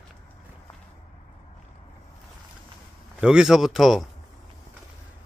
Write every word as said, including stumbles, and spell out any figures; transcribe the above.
여기서부터.